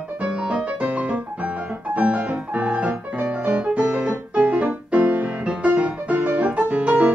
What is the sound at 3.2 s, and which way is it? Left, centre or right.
Music, right.